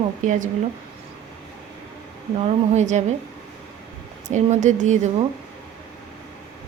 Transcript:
পেঁয়াজগুলো নরম হয়ে যাবে। এর মধ্যে দিয়ে দেবো।